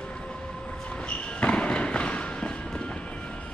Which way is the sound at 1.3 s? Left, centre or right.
Left.